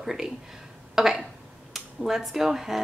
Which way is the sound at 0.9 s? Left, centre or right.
Centre.